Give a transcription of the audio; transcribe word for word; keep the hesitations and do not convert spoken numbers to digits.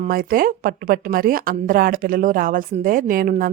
అయితే పట్టుపట్టు మరి అందరు ఆడపిల్లలు రావాల్సిందే, నేను.